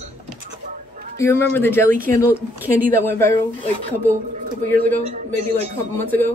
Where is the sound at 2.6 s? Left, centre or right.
Centre.